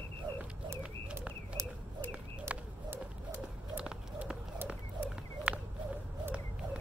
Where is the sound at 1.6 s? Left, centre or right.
Right.